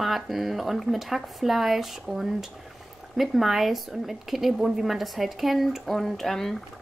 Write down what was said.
Tomaten und mit Hackfleisch und mit Mais und mit Kidneybohnen, wie man das halt kennt. Und